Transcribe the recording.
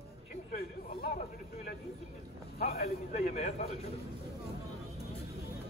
Kim söylüyor? Allah Resulü söylediği için biz sağ elimizle yemeye çalışırız.